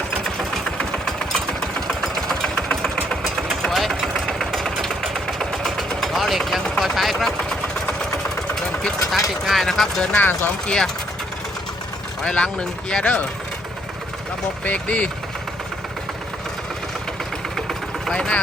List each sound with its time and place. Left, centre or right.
0.3 s engine: centre
6.7 s vehicle: centre
9.5 s speech: centre
10.2 s speech: left
10.7 s speech: centre
12.2 s speech: centre
14.6 s speech: centre
17.7 s vehicle: centre